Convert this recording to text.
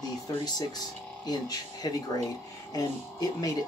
The 36-inch heavy grade, and it made it